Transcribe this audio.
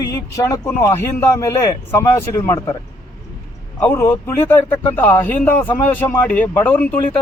ಈ ಕ್ಷಣಕ್ಕೂ ಅಹಿಂದ ಮೇಲೆ ಸಮಾವೇಶಗಳು ಮಾಡ್ತಾರೆ. ಅವರು ತುಳಿತಾ ಇರ್ತಕ್ಕಂಥ ಅಹಿಂದ ಸಮಾವೇಶ ಮಾಡಿ ಬಡವ್ರನ್ನ ತುಳಿತಾ.